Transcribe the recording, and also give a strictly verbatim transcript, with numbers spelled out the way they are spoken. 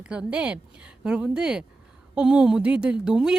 그런데 여러분들, 어머 어머, 너희들 너무.